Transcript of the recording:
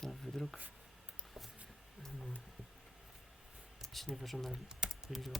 Wydruk. Śnieważona liczba.